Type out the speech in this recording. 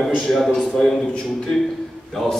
Nebojša i ja da u stvari on dok ćuti, da.